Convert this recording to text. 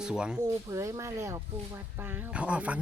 สรวง ปู่เผยมาแล้ว ปู่วัดป่าเฮา เอาฟัง